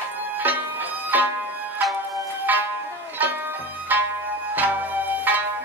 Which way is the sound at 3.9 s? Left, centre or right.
Right.